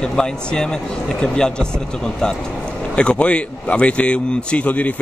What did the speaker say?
Che va insieme e che viaggia a stretto contatto. Ecco, poi avete un sito di riferimento.